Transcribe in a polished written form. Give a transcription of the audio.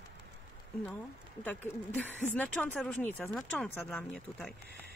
No, tak znacząca różnica, znacząca dla mnie tutaj.